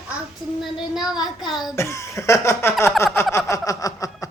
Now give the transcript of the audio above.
Altınlarına bakalım.